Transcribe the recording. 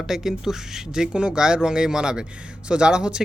কিন্তু যে কোনো গায়ের রঙেই মানাবে। সো যারা হচ্ছে